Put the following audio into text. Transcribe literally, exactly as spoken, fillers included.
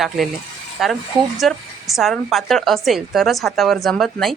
टाकलेले, कारण खूप जर सारण पातळ असेल तरच हातावर जमत नाही.